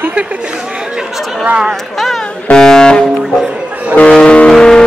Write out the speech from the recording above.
Rar.